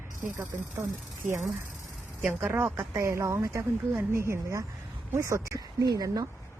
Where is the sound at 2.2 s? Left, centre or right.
Right.